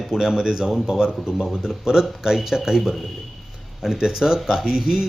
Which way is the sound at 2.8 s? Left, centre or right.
Centre.